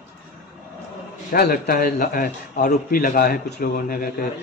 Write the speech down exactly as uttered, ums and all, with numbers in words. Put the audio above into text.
क्या लगता है, आरोप भी लगा है कुछ लोगों ने?